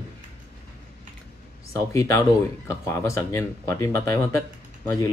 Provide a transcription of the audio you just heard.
Sau khi trao đổi các khóa và xác nhận, quá trình bắt tay hoàn tất và dữ.